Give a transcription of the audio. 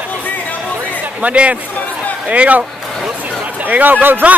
Come on, Dan. There you go. There you go. Go drive.